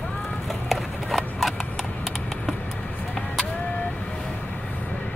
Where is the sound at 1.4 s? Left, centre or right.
Centre.